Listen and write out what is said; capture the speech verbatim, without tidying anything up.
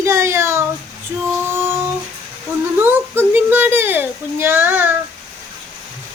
ചോ ഒന്ന് നോക്കുന്നിങ്ങാട് കുഞ്ഞാ.